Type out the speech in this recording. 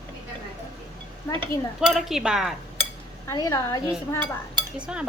น่ากินอ่ะ ถ้วยละกี่บาท อันนี้เหรอ25 บาท 25